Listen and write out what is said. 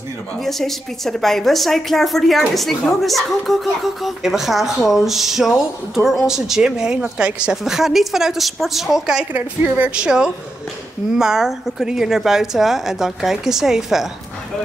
Niet normaal. Niels heeft zijn pizza erbij. We zijn klaar voor de jaarwisseling. Jongens, kom, kom, kom, kom, kom. We gaan gewoon zo door onze gym heen. Want kijk eens even. We gaan niet vanuit de sportschool kijken naar de vuurwerkshow. Maar we kunnen hier naar buiten en dan kijk eens even.